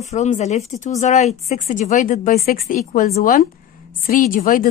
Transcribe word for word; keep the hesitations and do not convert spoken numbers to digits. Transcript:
From the left to the right, six divided by six equals one, three divided.